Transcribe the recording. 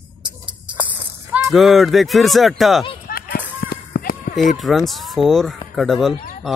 Good, देख फिर से अट्ठा। 8 रन्स, 4 का डबल।